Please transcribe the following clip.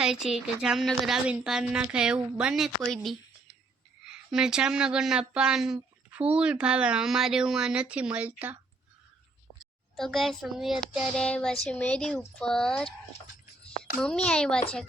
થાય છે કે જામનગર આવીને પાન ના ખાય એવું બને કોઈ દી? મેં જામનગરના પાન ફૂલ ભાવે, અમારે ઉમાં નથી મળતા. તો ગાઈસ, અમે અત્યારે આવ્યા છે મેરી ઉપર. મમ્મી આવ્યા છે.